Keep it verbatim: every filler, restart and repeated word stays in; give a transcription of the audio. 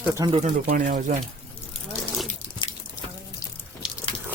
તો ઠંડુ ઠંડુ પાણી આવે છે.